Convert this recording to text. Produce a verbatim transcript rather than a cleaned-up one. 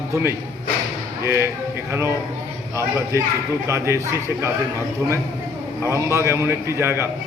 মাধ্যমেই যে এখানেও আমরা যে দুটো কাজে এসেছি, সে কাজের মাধ্যমে আরামবাগ এমন একটি জায়গা।